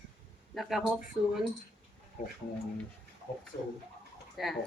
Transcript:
แล้วก็ 60 61 60 จ้ะ